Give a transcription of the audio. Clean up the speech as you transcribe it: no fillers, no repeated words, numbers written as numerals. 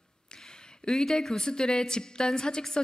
의대 교수들의 집단 사직서.